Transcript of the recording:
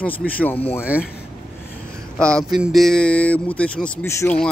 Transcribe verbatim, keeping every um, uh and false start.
Transmission mwen. Uh, fin demoute transmission.